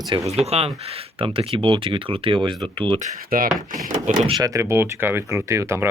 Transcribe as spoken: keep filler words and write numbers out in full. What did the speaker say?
Цей воздухан, там такий болтик відкрутив ось до тут. Так. Потім ще три болтика відкрутив, там.